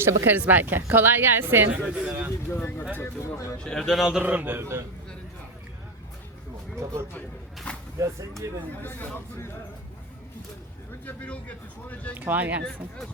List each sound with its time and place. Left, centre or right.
0.0 s a woman's voice: right
1.8 s speech: centre
2.5 s speech: left
3.0 s speech: left
3.6 s a man's voice: centre
4.2 s a man's voice: right
6.7 s speech: right
7.1 s a sound: centre
7.9 s speech: right
8.8 s speech: left
11.0 s speech: left
12.1 s a woman's voice: right